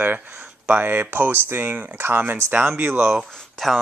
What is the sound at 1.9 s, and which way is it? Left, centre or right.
Speech, right.